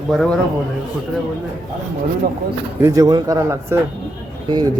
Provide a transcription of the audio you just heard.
बरोबर बोललोय, खोटं काय बोललोय? मरू नकोस. हे जेवण करायला लागतं. हे.